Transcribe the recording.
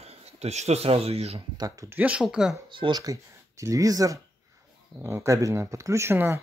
То есть, что сразу вижу? Так, тут вешалка с ложкой, телевизор, кабельная подключена.